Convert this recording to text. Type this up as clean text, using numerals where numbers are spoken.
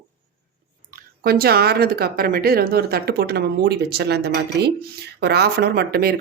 கொஞ்சம் ஆறுனதுக்கு அப்புறமேட்டு இதில் வந்து ஒரு தட்டு போட்டு நம்ம மூடி வச்சிடலாம். இந்த மாதிரி ஒரு 1/2 அன் ஹவர் மட்டுமே.